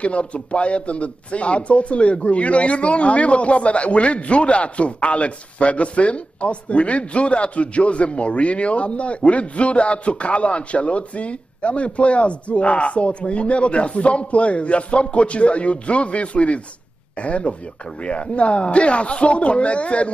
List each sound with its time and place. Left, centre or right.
0.0 s a man's voice: left